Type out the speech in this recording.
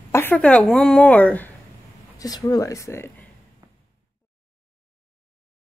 I forgot one more. Just realized that.